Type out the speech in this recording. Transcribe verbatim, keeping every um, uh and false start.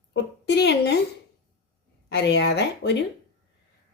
ഒത്തിരി അങ്ങ് അരയാതെ ഒരു.